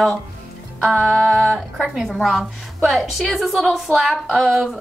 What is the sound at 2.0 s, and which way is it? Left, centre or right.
A woman's voice, centre.